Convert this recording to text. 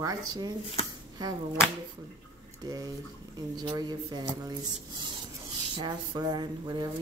Watching. Have a wonderful day. Enjoy your families. Have fun, whatever.